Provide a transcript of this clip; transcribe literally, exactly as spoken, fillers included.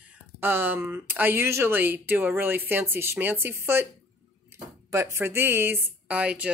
Um, I usually do a really fancy schmancy foot, but for these, I just